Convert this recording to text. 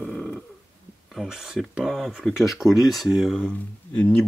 Alors c'est pas un flocage collé, c'est une.